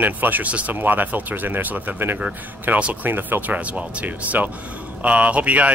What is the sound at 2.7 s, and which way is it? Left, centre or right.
Speech, right.